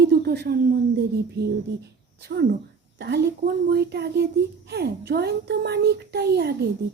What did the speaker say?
দুটো সম্বন্ধে রিভিউ দিই। শোনো, তাহলে কোন বইটা আগে দিই? হ্যাঁ, জয়ন্ত মানিকটাই আগে দিই।